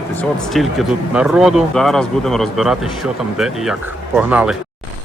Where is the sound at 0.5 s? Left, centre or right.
Centre.